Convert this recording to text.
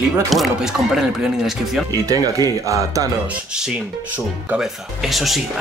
Libro que, bueno, lo podéis comprar en el primer link de la descripción. Y tengo aquí a Thanos sin su cabeza. Eso sí,